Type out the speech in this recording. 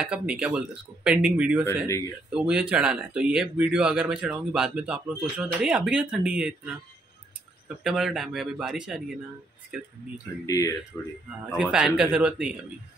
Backup नहीं, क्या बोलते हैं उसको, पेंडिंग वीडियोस है, तो वो मुझे चढ़ाना है। तो ये वीडियो अगर मैं चढ़ाऊंगी बाद में तो आप लोग सोच रहे हो अरे अभी क्या ठंडी है इतना, सितंबर का टाइम है, अभी बारिश आ रही है ना, इसके लिए ठंडी है। ठंडी है थोड़ी। हाँ, इसके फैन का जरूरत नहीं है अभी।